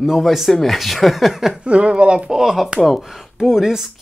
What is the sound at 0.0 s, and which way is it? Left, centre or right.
Speech, centre.